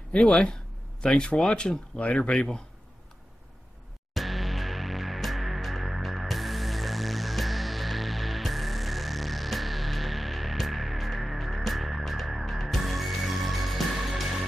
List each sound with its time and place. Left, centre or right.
0.1 s speech: left
4.1 s music: centre